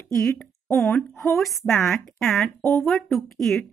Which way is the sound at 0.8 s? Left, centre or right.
Left.